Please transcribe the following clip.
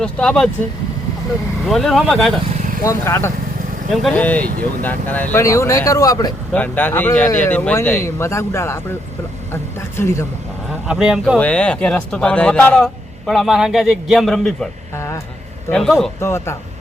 રસ્તો આ બાજુ છે. રોલેર હોમાં ઘાટ. ઓમ કાઢ. એમ કરીએ. એ, એવું ના કરાય લે. પણ એવું નહીં કરવું આપણે. આપણે કંટાથી યાદી યાદી મરી જાય. ઓની મજાક ઉડાડ, આપણે પેલો અંતાક્ષરી રમો. હા, આપણે એમ કહો ઓવે, કે રસ્તો તમને મજા બતાડો, પણ અમારા હંગાત એક ગેમ રમવી પડે. હા. એમ કહું? તો બતાવો.